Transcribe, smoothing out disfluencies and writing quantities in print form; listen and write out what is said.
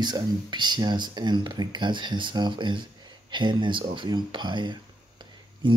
Is ambitious and regards herself as heiress of empire. In.